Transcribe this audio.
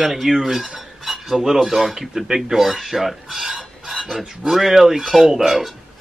Going to use the little door and keep the big door shut when it's really cold out.